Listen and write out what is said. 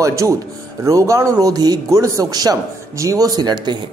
मौजूद रोगाणुरोधी गुण सूक्ष्म जीवों से लड़ते हैं।